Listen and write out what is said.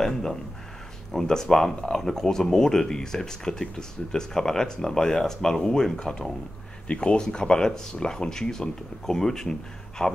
Verändern. Und das war auch eine große Mode, die Selbstkritik des Kabaretts. Und dann war ja erstmal Ruhe im Karton. Die großen Kabaretts, Lach und Schieß und Komödien, haben